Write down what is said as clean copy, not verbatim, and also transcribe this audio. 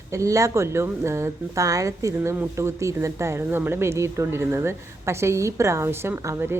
എല്ലാ കൊല്ലവും താഴത്തിരുന്ന് മുട്ടുകുത്തി ഇരുന്നിട്ടായിരുന്നു നമ്മൾ ബലിയിട്ടുകൊണ്ടിരുന്നത്. പക്ഷേ ഈ പ്രാവശ്യം അവർ